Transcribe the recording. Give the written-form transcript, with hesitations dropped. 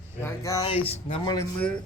guys, നമ്മൾ ഇന്ന്